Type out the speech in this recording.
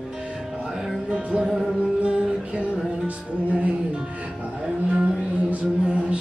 I am a problem that I cannot explain. I am the reason why.